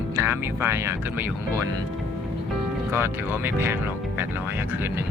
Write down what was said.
น้ำมีไฟอ่ะขึ้นมาอยู่ข้างบน ก็ถือว่าไม่แพงหรอก 800อ่ะคืนหนึ่ง